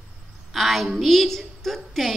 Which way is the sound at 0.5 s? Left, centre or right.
Centre.